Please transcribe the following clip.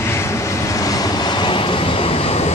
(no speech)